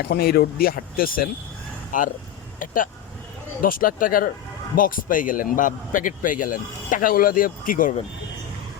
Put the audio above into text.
এখন এই রোড দিয়ে হাঁটতেছেন আর একটা 10 লাখ টাকার বক্স পেয়ে গেলেন বা প্যাকেট পেয়ে গেলেন, টাকাগুলো দিয়ে কি করবেন?